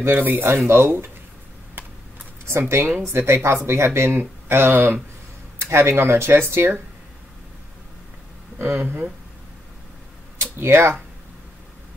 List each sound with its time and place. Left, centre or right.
0.2 s speech: right
0.7 s speech: right
2.7 s speech: right
3.1 s speech: right
8.5 s speech: right
10.6 s speech: right